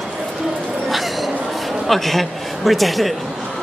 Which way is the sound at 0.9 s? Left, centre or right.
Centre.